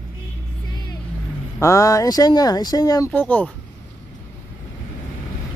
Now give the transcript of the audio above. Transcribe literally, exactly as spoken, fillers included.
Ah, enseña, enseña un poco.